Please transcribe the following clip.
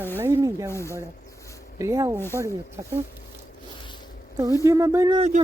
લઈને જવું પડે, લઈ આવવું પડે પાછું. તો વિડીયોમાં બન્યો.